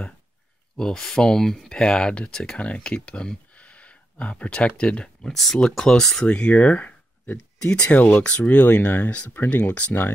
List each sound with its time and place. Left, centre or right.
0.7 s speech: centre
6.2 s speech: centre